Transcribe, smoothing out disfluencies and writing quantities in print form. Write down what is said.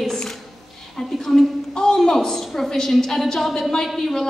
At becoming almost proficient at a job that might be relaxed.